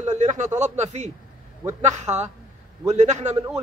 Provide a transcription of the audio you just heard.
اللي نحن طلبنا فيه وتنحى، واللي نحن بنقول.